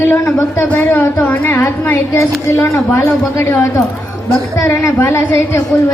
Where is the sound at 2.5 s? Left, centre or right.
Left.